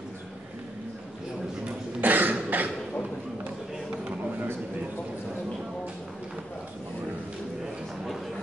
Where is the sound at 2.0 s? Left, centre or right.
Right.